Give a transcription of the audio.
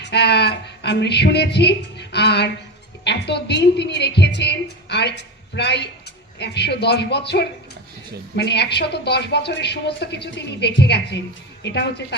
আমি শুনেছি। আর এতদিন তিনি রেখেছেন, আর প্রায় 110 বছর, মানে 110 বছরের সমস্ত কিছু তিনি দেখে গেছেন। এটা হচ্ছে।